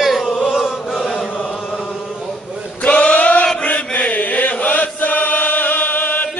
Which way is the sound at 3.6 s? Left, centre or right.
Left.